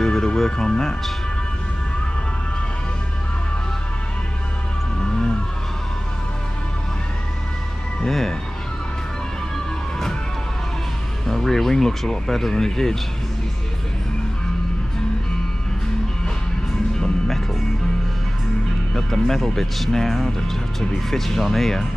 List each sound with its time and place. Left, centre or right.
0.0 s speech: centre
5.0 s vehicle: left
8.0 s cat: centre
11.2 s speech: centre
16.9 s music: centre
18.9 s speech: centre